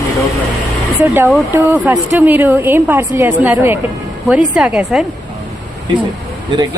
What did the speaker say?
So doubt, first మీరు ఏం parcel చేస్తున్నారు? ఎక్కడ? ఒరిస్సాకా సార్? ఇది రెగ్యులర్.